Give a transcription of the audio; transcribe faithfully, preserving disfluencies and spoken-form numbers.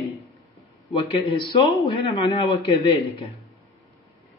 وك... so هنا معناها وكذلك.